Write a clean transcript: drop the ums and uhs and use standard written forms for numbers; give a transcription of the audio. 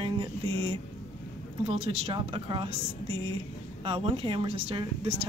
The voltage drop across the 1 kOhm resistor. This